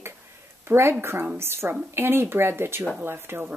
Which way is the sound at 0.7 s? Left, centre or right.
Right.